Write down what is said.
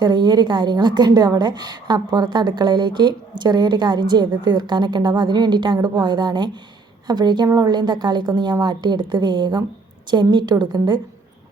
ചെറിയൊരു കാര്യങ്ങളൊക്കെ ഉണ്ട് അവിടെ. അപ്പുറത്ത് അടുക്കളയിലേക്ക് ചെറിയൊരു കാര്യം ചെയ്ത് തീർക്കാനൊക്കെ ഉണ്ട്. അപ്പോൾ അതിന് വേണ്ടിയിട്ട് അങ്ങോട്ട് പോയതാണേ. അപ്പോഴേക്കും നമ്മൾ ഉള്ളിയും തക്കാളിക്കൊന്ന് ഞാൻ വാട്ടിയെടുത്ത് വേഗം ചെമ്മിട്ട് കൊടുക്കുന്നുണ്ട്.